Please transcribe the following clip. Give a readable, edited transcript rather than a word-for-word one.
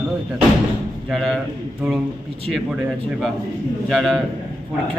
এটাতে যারা ধরুন পিছিয়ে পড়ে আছে বা যারা পরীক্ষা।